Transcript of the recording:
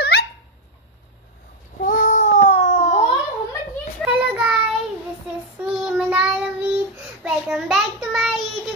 Hello guys, this is me Manal Naveed. Welcome back to my YouTube.